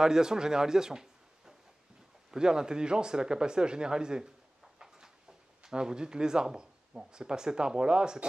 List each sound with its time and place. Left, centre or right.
0.0 s a man's voice: centre
4.7 s a sound: centre
5.6 s speech: centre